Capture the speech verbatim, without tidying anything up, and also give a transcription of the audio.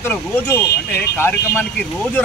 రోజు అంటే కార్యక్రమానికి రోజు.